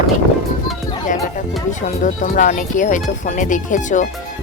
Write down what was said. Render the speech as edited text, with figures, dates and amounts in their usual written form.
জায়গাটা খুবই সুন্দর, তোমরা অনেকেই হয়তো ফোনে দেখেছো।